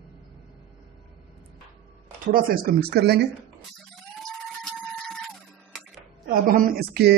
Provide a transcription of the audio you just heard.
थोड़ा सा इसको मिक्स कर लेंगे। अब हम इसके